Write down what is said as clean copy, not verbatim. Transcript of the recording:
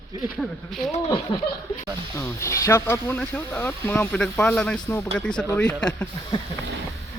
Oh, shout out muna, shout out. Mga pinagpala ng snow pagdating sa Korea.